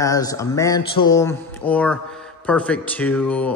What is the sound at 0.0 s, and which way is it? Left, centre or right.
Speech, centre.